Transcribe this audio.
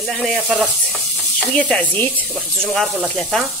هنايا فرغت شوية تاع زيت، واحد زوج مغارف ولا ثلاثة.